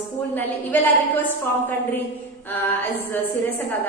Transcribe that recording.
School ನಲ್ಲಿ ಇವೆಲ್ಲ request form ಕಣ್ರಿ, ಸೀರಿಯಸ್ ಆಗಿ.